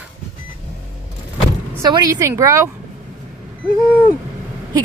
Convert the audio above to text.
So what do you think, bro? Woohoo! He